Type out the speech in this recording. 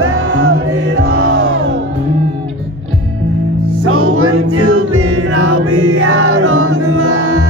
About it all. So until then, I'll be out on the line.